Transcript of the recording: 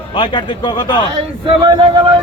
হয় কার্তিক কত?